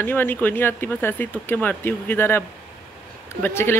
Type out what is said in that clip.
वानी कोई नहीं आती, बस ऐसे ही तुक्के मारती हूँ क्योंकि ज़रा बच्चे के लिए।